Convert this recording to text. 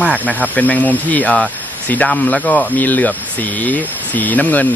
ากๆนะครับ เป็นแมงมุมที่ สีดำแล้วก็มีเหลือบสีน้ำเงิน